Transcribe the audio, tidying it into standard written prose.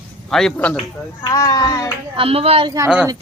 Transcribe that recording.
Hi ఇప్పుడు అందరు. అమ్మవారి.